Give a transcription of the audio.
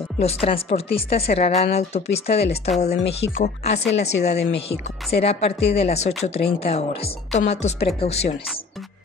Los transportistas cerrarán la autopista del Estado de México hacia la Ciudad de México. Será a partir de las 8:30 horas. Toma tus precauciones.